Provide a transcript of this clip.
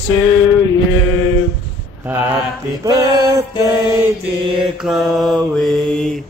To you. Happy birthday, dear Chloe.